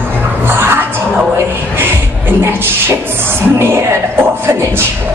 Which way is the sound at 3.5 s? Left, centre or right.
Right.